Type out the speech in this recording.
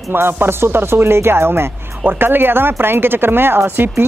परसों तरसों लेके आया हूँ मैं, और कल गया था मैं प्रैंक के चक्कर में CP।